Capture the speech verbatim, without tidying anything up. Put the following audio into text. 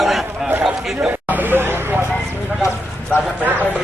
นะครับ